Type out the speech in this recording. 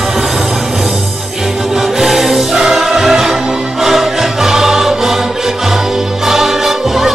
Indonesia Raya, merdeka, merdeka, tanahku.